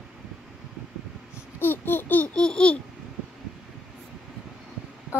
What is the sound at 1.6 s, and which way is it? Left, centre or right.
Babbling, left.